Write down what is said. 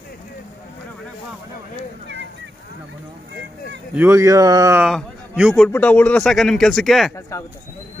ಇವಾಗ ಇವು ಕೊಟ್ಬಿಟ್ಟು ಉಳಿದ್ರೆ ಸಾಕ ನಿಮ್ಮ ಕೆಲಸಕ್ಕೆ? ಆಗುತ್ತೆ ಸರ್.